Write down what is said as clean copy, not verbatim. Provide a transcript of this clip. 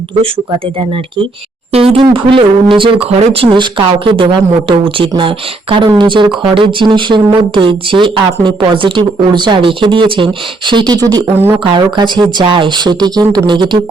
শুকাতে দেন আর কি। এই দিন ভুলেও নিজের ঘরের জিনিস কাউকে দেওয়া মোটেও উচিত নয়, কারণ নিজের ঘরের জিনিসের মধ্যে যে আপনি পজিটিভ ঊর্জা রেখে দিয়েছেন, সেইটি যদি অন্য কারোর কাছে যায়, সেটি কিন্তু নেগেটিভ।